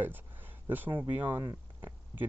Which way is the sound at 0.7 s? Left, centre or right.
Right.